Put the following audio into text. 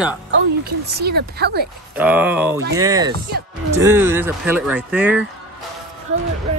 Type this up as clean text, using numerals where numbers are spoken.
Oh, you can see the pellet. Oh, yes. Dude, there's a pellet right there. Pellet right.